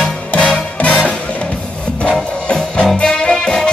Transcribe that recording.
(no speech)